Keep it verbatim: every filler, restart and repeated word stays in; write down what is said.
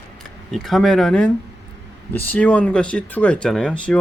이 카메라는 씨원과 씨투가 있잖아요. 씨원.